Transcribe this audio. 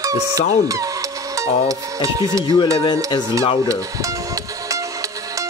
The sound of HTC U11 is louder.